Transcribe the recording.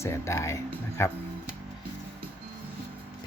สียดายนะครับ